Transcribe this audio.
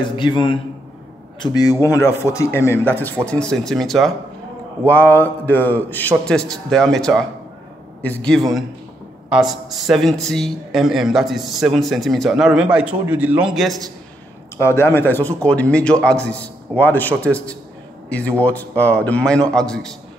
Is given to be 140 mm, that is 14 centimeter, while the shortest diameter is given as 70 mm, that is 7 centimeter. Now remember, I told you the longest diameter is also called the major axis, while the shortest is the what? The minor axis.